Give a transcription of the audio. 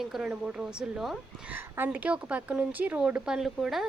ఇంక 2-3 రోజుల్లో. అందుకే ఒక పక్క నుంచి రోడ్డు పనులు కూడా.